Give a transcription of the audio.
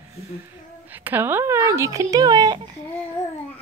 Come on, you can do it.